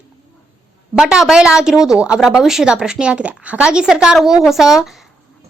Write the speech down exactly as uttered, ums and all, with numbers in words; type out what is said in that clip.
But ಬಯಲಾಗಿರುವುದು ಅವರ ಭವಿಷ್ಯದ ಪ್ರಶ್ನೆಯಾಗಿದೆ. ಹಾಗಾಗಿ ಸರ್ಕಾರವು ಹೊಸ.